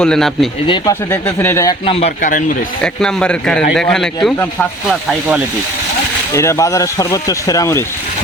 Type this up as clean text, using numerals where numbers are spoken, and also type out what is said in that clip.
বললেন আপনি। এই যে এই পাশে দেখতেছেন, এটা 1 নাম্বার কারেন্ট মরিচ। 1 নাম্বারের কারেন্ট, দেখান একটু। একদম first class high quality, এটা বাজারের সর্বোচ্চ সেরা মরিচ।